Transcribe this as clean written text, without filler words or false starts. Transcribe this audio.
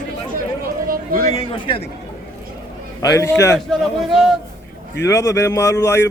Buyurun yenge, hoş geldin. Hayırlı işler. Gülür abla, benim marulu ayır.